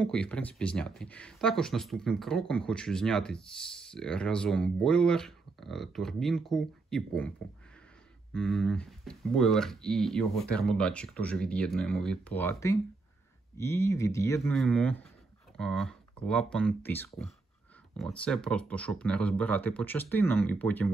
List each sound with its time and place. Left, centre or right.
0.0 s speech: centre